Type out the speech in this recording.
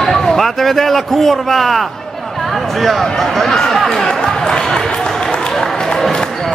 Fate vedere la curva!